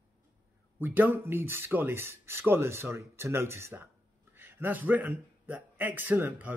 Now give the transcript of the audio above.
We don't need scholars to notice that. And that's written that excellent post.